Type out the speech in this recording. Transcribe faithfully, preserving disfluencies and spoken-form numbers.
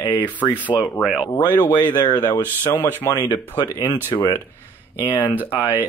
A free float rail. Right away there, that was so much money to put into it, and I